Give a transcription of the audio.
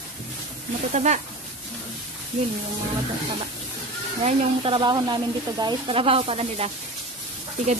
Matataba. Yun, yung mga matataba. Yan yung trabaho namin dito, guys. Trabaho pala nila. Tiga.